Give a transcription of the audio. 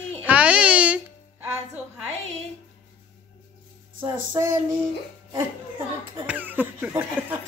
Hi. So hi. Saseni.